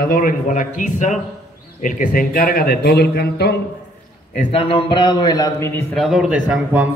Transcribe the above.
En Gualaquiza, el que se encarga de todo el cantón. Está nombrado el administrador de San Juan